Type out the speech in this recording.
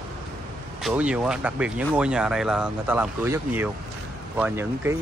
Cửa nhiều á, đặc biệt những ngôi nhà này là người ta làm cửa rất nhiều. Và những cái